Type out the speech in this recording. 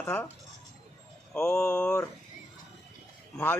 था और।